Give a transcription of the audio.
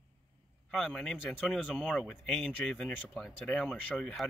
Hi, my name is Antonio Zamora with A&J Vineyard Supply, and today I'm going to show you how